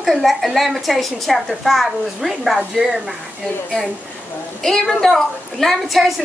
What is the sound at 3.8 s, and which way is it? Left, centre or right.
A woman's voice, centre.